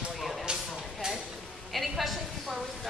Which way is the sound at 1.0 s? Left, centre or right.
Centre.